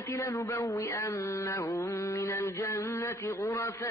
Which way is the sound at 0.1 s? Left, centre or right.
Left.